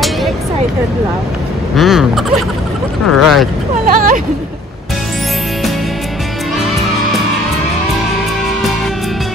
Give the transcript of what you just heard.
Are you excited, love? Alright. Wala.